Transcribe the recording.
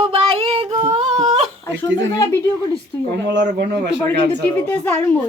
By গো। আর সুন্দর করে video করিস তুই আবার। কমলার বনবাসের গান একটু পরে কিন্তু টিভিতে ছাড়বো।